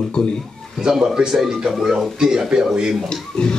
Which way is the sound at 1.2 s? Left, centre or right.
Centre.